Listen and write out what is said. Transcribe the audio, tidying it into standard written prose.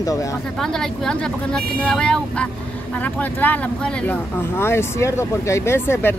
Observándola y cuidándola porque no la vaya a agarrar por detrás, la mujer le dijo. Ajá, es cierto, porque hay veces, ¿verdad?